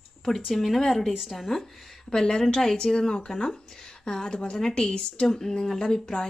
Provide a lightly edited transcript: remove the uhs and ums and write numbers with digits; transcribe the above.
പൊടിച്ചെമ്മീന് വേറൊരു ടേസ്റ്റാണ്. അപ്പോൾ എല്ലാവരും ട്രൈ ചെയ്ത് നോക്കണം. അതുപോലെ തന്നെ ടേസ്റ്റും നിങ്ങളുടെ അഭിപ്രായം.